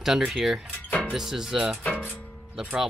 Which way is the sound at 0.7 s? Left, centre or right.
Left.